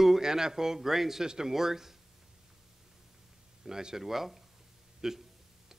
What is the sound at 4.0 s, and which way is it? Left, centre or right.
A man's voice, centre.